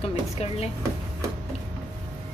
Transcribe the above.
को मिक्स कर लें।